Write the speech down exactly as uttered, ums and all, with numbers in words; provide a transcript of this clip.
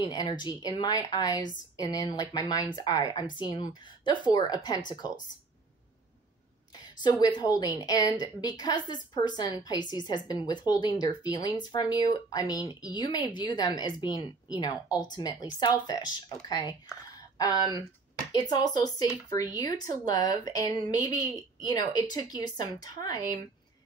Energy. In my eyes and in like my mind's eye, I'm seeing the Four of Pentacles. So withholding. And because this person, Pisces, has been withholding their feelings from you, I mean, you may view them as being, you know, ultimately selfish, okay? Um, it's also safe for you to love, and maybe, you know, it took you some time.